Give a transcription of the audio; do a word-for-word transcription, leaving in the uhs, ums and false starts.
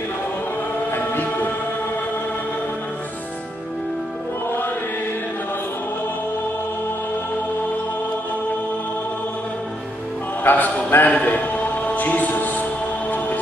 And be good. Gospel mandate of Jesus.